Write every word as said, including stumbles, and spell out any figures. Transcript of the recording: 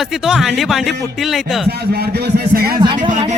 तो हांडी भांडी फुटतील नाही तर. आज वाढदिवस आहे, सगळ्यांसाठी पार्टी.